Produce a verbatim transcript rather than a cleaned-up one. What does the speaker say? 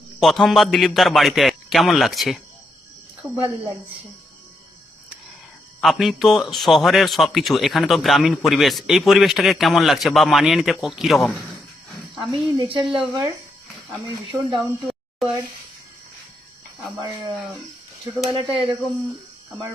প্রথমবার দিলীপদার বাড়িতে কেমন লাগছে? খুব ভালো লাগছে। আপনি তো শহরের সবকিছু, এখানে তো গ্রামীণ পরিবেশ, এই পরিবেশটাকে কেমন লাগছে বা মানিয়ে নিতে ক- কীরকম? আমি নেচার লাভার, আমি ভীষণ down to earth. আমার আহ, ছোটবেলাটা এরকম আমার।